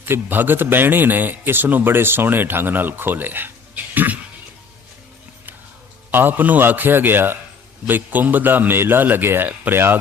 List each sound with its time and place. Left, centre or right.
0.0 s speech: right
3.9 s cough: right
6.1 s speech: right